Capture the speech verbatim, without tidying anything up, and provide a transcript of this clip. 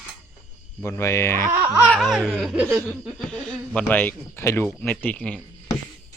บนไว้เออ บนไว้ไข่ลูกในติ๊กนี่.